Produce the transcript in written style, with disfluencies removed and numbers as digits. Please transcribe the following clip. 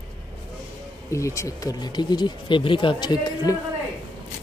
ये चेक कर लें, ठीक है जी। फैब्रिक आप चेक कर लें।